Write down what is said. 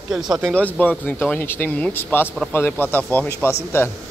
Porque ele só tem dois bancos, então a gente tem muito espaço para fazer plataforma e espaço interno.